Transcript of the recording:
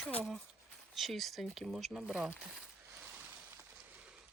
Чого? Чистенькі, можна брати.